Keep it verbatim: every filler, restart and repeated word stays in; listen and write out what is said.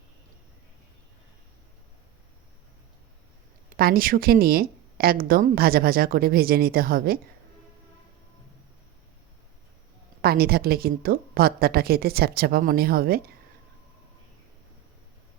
পানি শুখে নিয়ে একদম ভাজা ভাজা করে ভেজে নিতে হবে। পানি থাকলে কিন্তু ভর্তাটা খেতে ছ্যাপছ্যাপা মনে হবে।